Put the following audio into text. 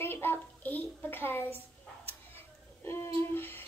Straight up 8 because